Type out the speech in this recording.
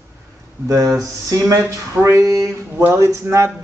The symmetry, well, it's not